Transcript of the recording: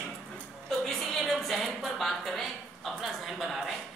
तो बेसिकली हम जहन पर बात कर रहे हैं, अपना जहन बना रहे हैं।